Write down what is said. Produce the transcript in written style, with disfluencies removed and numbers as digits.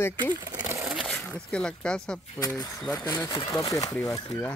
De aquí es que la casa pues va a tener su propia privacidad.